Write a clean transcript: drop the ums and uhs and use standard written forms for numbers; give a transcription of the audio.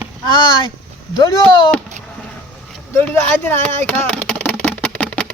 আয় দৌড়িও দৌড়িও, আয় দিন, আয় আয় খা।